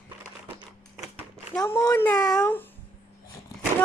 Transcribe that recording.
No more now.